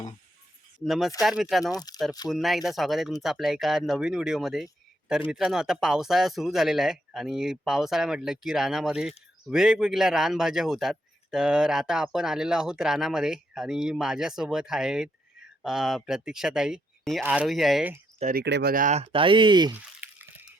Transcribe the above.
नमस्कार मित्रांनो, तर पुन्हा एकदा स्वागत आहे तुमचं आपल्या एका नवीन व्हिडिओमध्ये. तर मित्रांनो, आता पावसाळा सुरू झालेला आहे आणि पावसाळा म्हटलं की रानामध्ये वेगवेगळ्या रानभाज्या होतात. तर आता आपण आलेलो आहोत रानामध्ये आणि माझ्यासोबत आहेत प्रतीक्षाताई आणि आरोही आहे. तर इकडे बघा ताई.